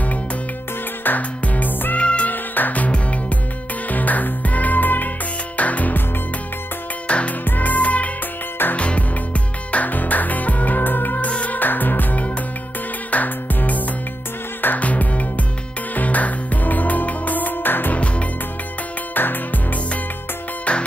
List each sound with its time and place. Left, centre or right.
1.0 s music: left
2.0 s music: left
2.3 s music: left
7.1 s music: left
17.9 s music: left
19.1 s music: left